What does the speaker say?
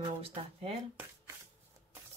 Me gusta hacer.